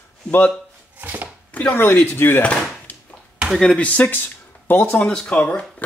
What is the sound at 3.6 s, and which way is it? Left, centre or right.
Speech, centre.